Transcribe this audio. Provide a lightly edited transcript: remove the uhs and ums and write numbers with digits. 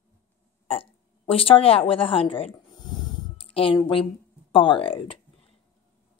We started out with 100 and we borrowed.